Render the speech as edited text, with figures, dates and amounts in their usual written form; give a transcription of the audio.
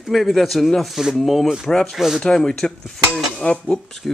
Maybe that's enough for the moment. Perhaps by the time we tip the frame up, whoops, excuse